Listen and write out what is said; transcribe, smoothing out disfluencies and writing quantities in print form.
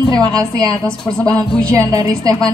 Terima kasih atas persembahan pujian dari Stefan.